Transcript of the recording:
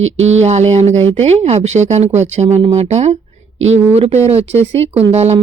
ఈ ఆలయానికి అయితే అభిషేకానికి వచ్చామన్నమాట. ఈ ఊరు పేరు వచ్చేసి కుందాలమ్మ.